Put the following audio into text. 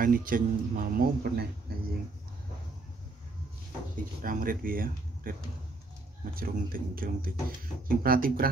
ហើយនេះចេញមកមុំប៉ុណ្ណេះហើយយើងចាប់ដើមរេតវារេតមួយជ្រុងតិចមួយជ្រុងតិចយើងប្រើទីបក្រាស់។